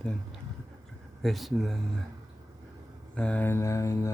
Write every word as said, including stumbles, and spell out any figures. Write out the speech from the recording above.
Resulallah. La ilahe.